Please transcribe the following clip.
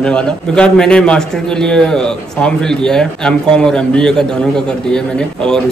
वाला, because मैंने master के लिए फॉर्म फिल किया है, MCom और MBA का दोनों का कर दिया है मैंने। और।